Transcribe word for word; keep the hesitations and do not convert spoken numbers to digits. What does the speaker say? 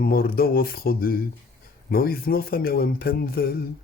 Mordoło schody. No i z nosa miałem pędzel.